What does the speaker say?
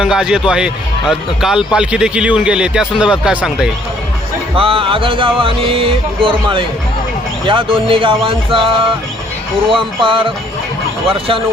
आज येतो आहे. काल पालखी देखील येऊन गेले, त्या संदर्भात काय सांगता येईल? हा आगळगाव आणि गोरमाळे या दोन्ही गावांचा पूर्वांपार.